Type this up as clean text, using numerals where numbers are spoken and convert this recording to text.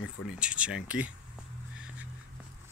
Amikor nincs itt senki.